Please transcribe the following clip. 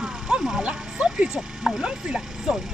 Omhala, Sophitsho, Ngqolomsila, Zondo.